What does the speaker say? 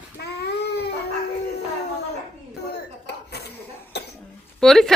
পরীক্ষা।